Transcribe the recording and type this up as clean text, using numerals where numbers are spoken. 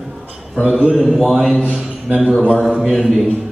From a good and wise member of our community.